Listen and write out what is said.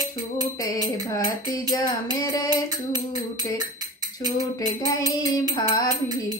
छूटे भतीजा मेरे छूटे, छूट गई भाभी।